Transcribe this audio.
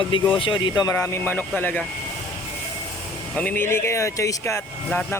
Magnegosyo dito, maraming manok talaga. Mamimili kayo, choice cut. Lahat ng